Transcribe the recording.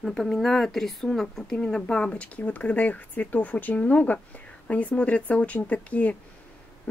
Напоминают рисунок вот именно бабочки. Вот когда их цветов очень много, они смотрятся очень такие.